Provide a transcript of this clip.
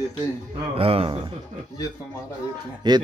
देते हैं। हाँ। ये तुम्हारा, ये तुम्हारा। ये।